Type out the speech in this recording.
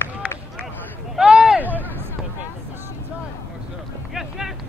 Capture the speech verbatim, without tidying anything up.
Hey! Yes, yes.